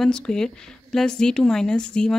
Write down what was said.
square plus z2 minus z1।